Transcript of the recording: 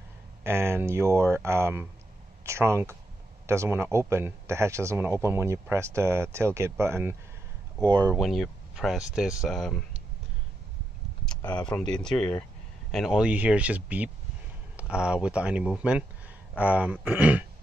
And your trunk doesn't want to open, the hatch doesn't want to open when you press the tailgate button or when you press this from the interior, and all you hear is just beep without any movement.